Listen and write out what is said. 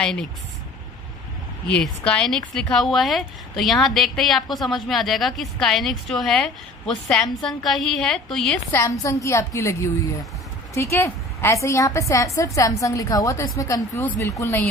Hynix, ये स्काईनिक्स लिखा हुआ है, तो यहाँ देखते ही आपको समझ में आ जाएगा कि स्काईनिक्स जो है वो सैमसंग का ही है, तो ये सैमसंग की आपकी लगी हुई है, ठीक है। ऐसे यहाँ पे सिर्फ सैमसंग लिखा हुआ, तो इसमें कंफ्यूज बिल्कुल नहीं।